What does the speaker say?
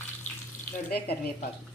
గడ్డే కరివేపాకు.